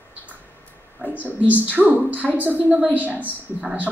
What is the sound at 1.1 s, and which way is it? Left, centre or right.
A woman's voice, right.